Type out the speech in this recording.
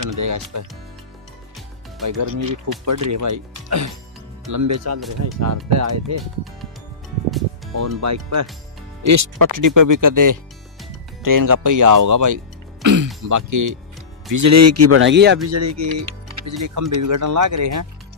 देगा इस पर भाई। गर्मी भी खूब पड़ रही है भाई, लंबे चल रहे हैं, हिसार से आए थे ऑन बाइक पे। इस पटड़ी पे भी कदे ट्रेन का पहिया होगा भाई। बाकी बिजली की बनेगी या बिजली खंभे भी गटन लाग रहे हैं।